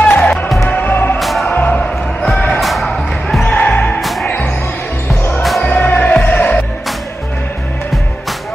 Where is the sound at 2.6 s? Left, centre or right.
Centre.